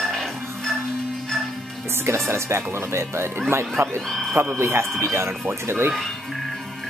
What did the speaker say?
This is gonna set us back a little bit, but it probably has to be done, unfortunately.